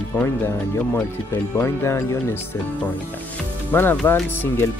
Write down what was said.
Bind ن یا multiple bind ن یا nested bind ن. من اول single.